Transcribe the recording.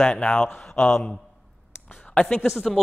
Now. I think this is the most